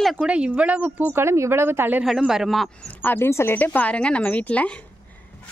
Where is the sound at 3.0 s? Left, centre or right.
Left.